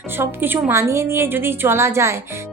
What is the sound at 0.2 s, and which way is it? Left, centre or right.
A woman's voice, right.